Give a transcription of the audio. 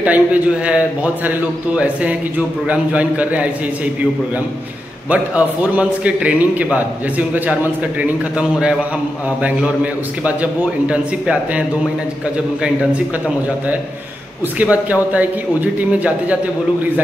Time पे जो है बहुत सारे लोग तो ऐसे हैं कि जो प्रोग्राम ज्वाइन कर रहे हैं ICICI PO program, but 4 months के ट्रेनिंग के बाद, जैसे उनका 4 मंथ्स का ट्रेनिंग खत्म हो रहा है वहाँ बैंगलोर में, उसके बाद जब वो इंटर्नशिप पे आते हैं, 2 महीने का जब उनका इंटर्नशिप खत्म हो जाता है, उसके बाद क्या होता है कि OJT में जाते जाते वो लोग रिजाइन।